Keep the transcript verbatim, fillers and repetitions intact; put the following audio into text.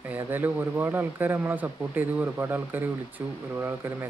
ഏതായാലും ഒരുപാട് ആൾക്കാർ നമ്മളെ സപ്പോർട്ട് ചെയ്തു, ഒരുപാട് ആൾക്കാർ വിളിച്ചു, ഒരുപാട് ആൾക്കാർ.